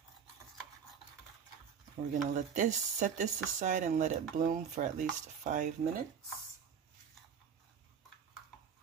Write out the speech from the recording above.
We're going to set this aside and let it bloom for at least 5 minutes.